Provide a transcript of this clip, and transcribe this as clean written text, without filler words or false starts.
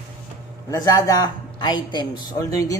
Lazada items. Although hindi